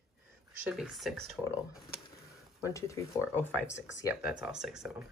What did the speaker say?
Should be 6 total. 1, 2, 3, 4, oh, 5, 6. Yep, that's all 6 of them.